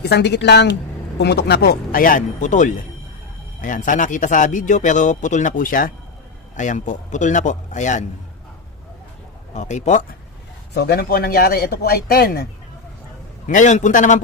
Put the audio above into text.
Isang dikit lang, pumutok na po. Ayan, putol. Ayan, sana kita sa video pero putol na po siya. Ayan po, putol na po. Ayan. Okay po. So, ganun po ang nangyari. Ito po ay 10. Ngayon, punta naman